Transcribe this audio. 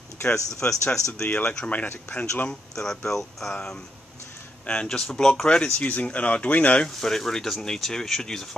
Okay, this is the first test of the electromagnetic pendulum that I built. And just for blog cred, it's using an Arduino, but it really doesn't need to. It should use a